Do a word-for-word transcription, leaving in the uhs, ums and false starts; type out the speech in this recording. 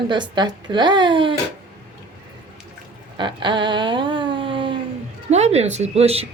Da ıslattılar. Aa, ne yapıyorsunuz siz? Bulaşık.